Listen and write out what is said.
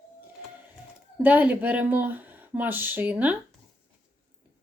Далі беремо машина.